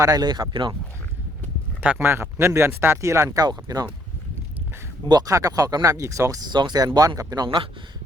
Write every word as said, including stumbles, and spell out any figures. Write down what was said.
มาได้เลยครับพี่น้อง ทักมาครับเงินเดือนสตาร์ทที่ล้านเก้าครับพี่น้อง บวกค่ากับข้าวกับน้ำอีกสอง สองแสนวอนครับพี่น้องเนาะ